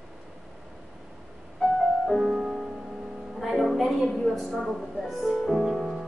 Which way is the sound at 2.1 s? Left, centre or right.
Centre.